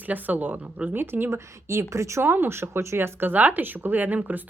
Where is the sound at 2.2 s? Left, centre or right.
Right.